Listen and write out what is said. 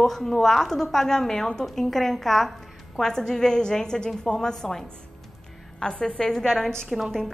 No ato do pagamento, encrencar com essa divergência de informações. A C6 garante que não tem